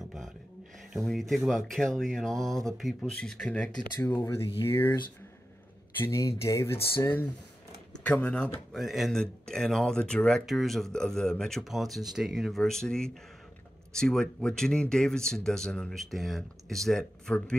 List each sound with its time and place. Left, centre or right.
0.9 s speech: centre
3.2 s speech: centre
4.2 s speech: left
5.9 s speech: left
8.1 s speech: centre
8.7 s speech: centre
9.1 s speech: centre
11.6 s speech: centre